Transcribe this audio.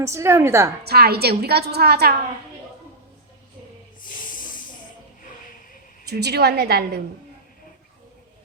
실례합니다. 자, 이제 우리가 조사하자. 줄줄이 왔네, 날름.